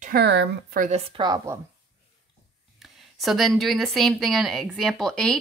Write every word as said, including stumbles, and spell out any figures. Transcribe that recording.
term for this problem. So then doing the same thing on example eight.